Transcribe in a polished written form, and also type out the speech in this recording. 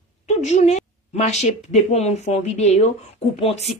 Tout jounen, mache depi yon moun fè yon videyo, koupe yon ti.